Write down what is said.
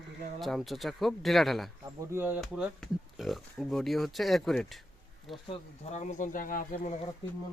চামচোচা খুব ঢিলা ঢালা। আর বডিও একুরেট। বডিও হচ্ছে অ্যাকুরেট। গোস্ত ধরার মতন জায়গা আছে, মনে করো 3 মণ।